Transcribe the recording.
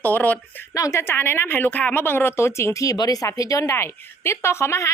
โตรถน้องจ้าจาแนะนำให้ลูกค้ามาเบิ่งรถตัวจริงที่บริษัทเพชรยนต์ได้ติดต่อเขามาหา